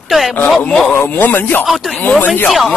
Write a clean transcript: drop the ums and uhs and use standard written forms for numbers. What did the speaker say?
对，摩门教。哦，对，摩门教。